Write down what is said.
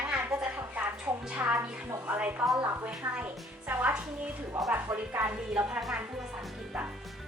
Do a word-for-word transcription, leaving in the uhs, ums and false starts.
นักงานก็จะทำการชงชา มีขนมอะไรต้อนรับไว้ให้แต่ว่าที่นี่ถือว่าแบบบริการดีแล้วพนักงานพูดภาษาอังกฤษแบบ